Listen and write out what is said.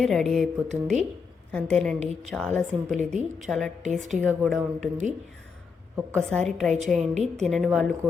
Ready అయిపోతుంది. అంతేనండి, చాలా సింపుల్ ఇది, చాలా టేస్టీగా కూడా ఉంటుంది. ఒక్కసారి ట్రై చేయండి, తినని వాళ్ళు కూడా.